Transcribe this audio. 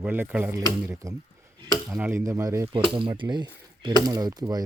வெள்ளை கலர்லேயும் இருக்கும். ஆனால் இந்த மாதிரி பொறுத்த மட்டும் பெருமளவிற்கு.